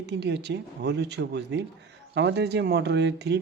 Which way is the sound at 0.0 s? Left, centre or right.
Right.